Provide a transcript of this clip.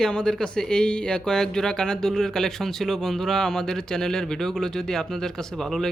আমাদের কাছে এই কয়েক জোড়া কানের দুলের কালেকশন ছিল। বন্ধুরা, আমাদের চ্যানেলের ভিডিওগুলো যদি আপনাদের কাছে ভালো লেগে